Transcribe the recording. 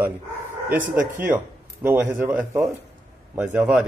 Esse daqui, ó, não é reservatório, mas é a vareta.